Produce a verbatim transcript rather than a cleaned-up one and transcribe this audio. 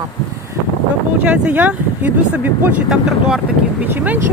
То виходить, я йду собі в Польщі, там тротуар такий вдвічі менше.